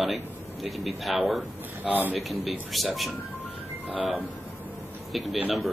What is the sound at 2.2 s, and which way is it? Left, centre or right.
Speech, centre.